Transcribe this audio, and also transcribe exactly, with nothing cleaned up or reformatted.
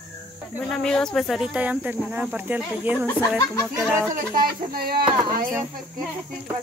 Bueno, amigos, pues ahorita ya han terminado de partir el pellejo. Vamos a ver cómo ha quedado aquí.